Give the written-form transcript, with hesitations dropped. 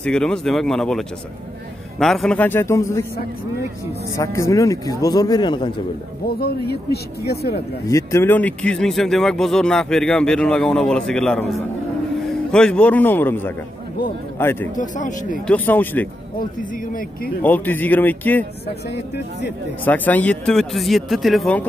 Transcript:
Sigirimiz demak mana bolachasi. Narxini qancha aytamiz dedik? 8 million 200. 8 million 200. Bozor bergani qancha bo'ldi? Bozor 72 ga so'radilar. 7 million 200 ming so'm demak bozor narx bergan, berilmagan ona bola sigirlarimizdan. Xo'sh, bormi nomerimiz aka? Bor. Ayting. 93lik. 93lik. 622 622 87 37. 87 37 telefon.